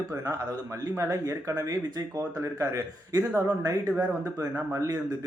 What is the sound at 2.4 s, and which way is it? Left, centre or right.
A man's voice, right.